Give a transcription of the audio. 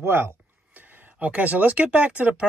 Well. Okay, so let's get back to the